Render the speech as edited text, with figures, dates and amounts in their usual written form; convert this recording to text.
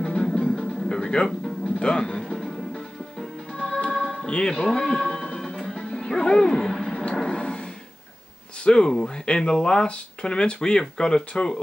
There we go. Done. Yeah, boy. Woohoo! So, in the last 20 minutes, we have got a total